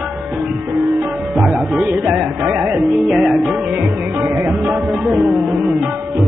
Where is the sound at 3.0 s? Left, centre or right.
Centre.